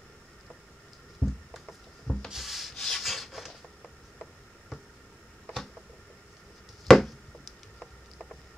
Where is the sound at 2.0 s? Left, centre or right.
Centre.